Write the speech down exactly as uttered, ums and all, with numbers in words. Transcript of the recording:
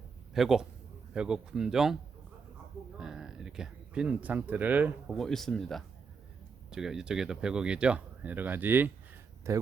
백옥, 백옥 품종 이렇게 핀 상태를 보고 있습니다. 이쪽에, 이쪽에도 백옥이죠. 여러 가지.